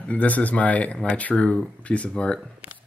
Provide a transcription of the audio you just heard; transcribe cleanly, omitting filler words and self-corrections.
This is my true piece of art.